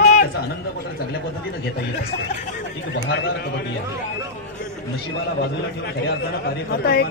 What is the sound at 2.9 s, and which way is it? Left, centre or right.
Speech, left.